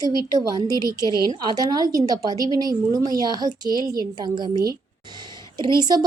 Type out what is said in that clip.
விட்டு வந்திருக்கிறேன். அதனால் இந்த பதிவினை முழுமையாக கேள் என் தங்கமே. ரிஷப.